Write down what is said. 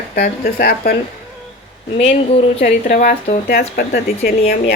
लागतात. जसं आपण मेन गुरुचरित्र वाचतो त्याच पद्धतीचे नियम.